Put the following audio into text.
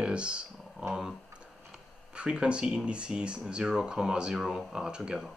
Is frequency indices 0, 0 are together.